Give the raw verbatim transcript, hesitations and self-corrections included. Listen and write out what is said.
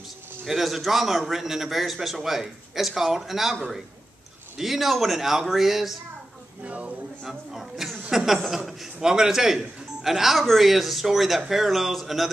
It is a drama written in a very special way. It's called an allegory. Do you know what an allegory is? No. No? All right. Well, I'm gonna tell you. An allegory is a story that parallels another.